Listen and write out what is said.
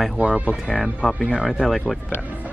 My horrible tan popping out right there, look at that.